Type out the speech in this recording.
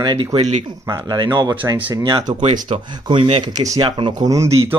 Non è di quelli, ma la Lenovo ci ha insegnato questo, come i Mac che si aprono con un dito.